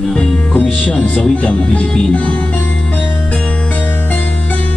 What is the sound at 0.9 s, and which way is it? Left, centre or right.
Music, centre.